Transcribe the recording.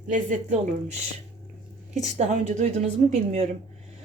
Lezzetli olurmuş. Hiç daha önce duydunuz mu bilmiyorum.